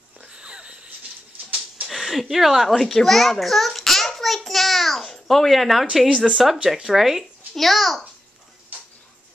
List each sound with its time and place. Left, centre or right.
0.2 s wheeze: right
1.9 s speech: centre
2.8 s a child's voice: centre
6.0 s speech: right
6.3 s a child's voice: centre